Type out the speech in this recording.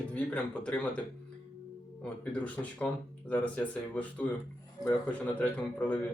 Дві прям потримати. От, під рушничком. Зараз я це і влаштую, бо я хочу на третьому проливі.